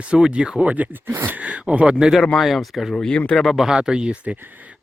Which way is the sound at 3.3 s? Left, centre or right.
Centre.